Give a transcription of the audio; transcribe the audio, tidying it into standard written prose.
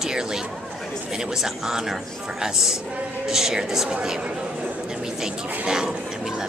Dearly, and it was an honor for us to share this with you. And we thank you for that, and we love